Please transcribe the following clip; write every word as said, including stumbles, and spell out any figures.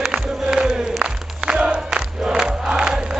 To me. Shut your eyes.